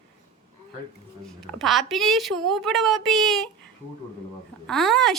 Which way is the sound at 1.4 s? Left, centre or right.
Centre.